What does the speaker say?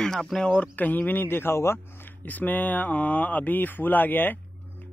आपने और कहीं भी नहीं देखा होगा। इसमें अभी फूल आ गया है।